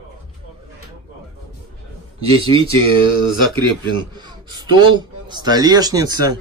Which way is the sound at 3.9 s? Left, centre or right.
Centre.